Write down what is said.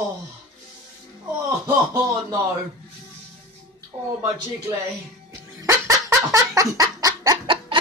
Oh no. Oh, my jiggly.